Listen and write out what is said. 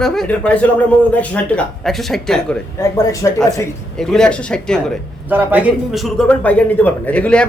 এটার প্রাইস হলো আমরা মনে করেন 160 টাকা। 160 টাকা করে। একবার 160 টাকা ফিক্স। এগুলি 160 টাকা করে। যারা পাইকারি নিতে শুরু করবেন পাইকারি নিতে পারবেন। এগুলি।